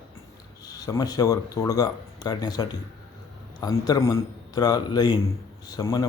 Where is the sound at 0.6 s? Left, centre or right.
Centre.